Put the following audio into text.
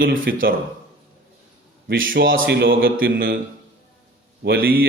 ഫിത്തർ വിശ്വാസി ലോകത്തിന് വലിയ